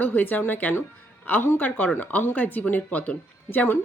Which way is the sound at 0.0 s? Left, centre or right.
Left.